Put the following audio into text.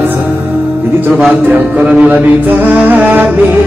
Di ritrovarti ancora nella vita mia.